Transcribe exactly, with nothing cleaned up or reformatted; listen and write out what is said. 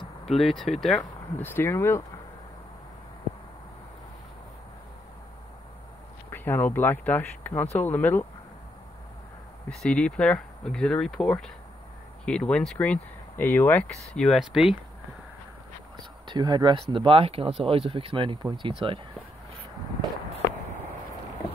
Bluetooth there, the steering wheel. Piano black dash console in the middle. With C D player, auxiliary port, heated windscreen, A U X, U S B. Also two headrests in the back, and also ISOFIX mounting points each side.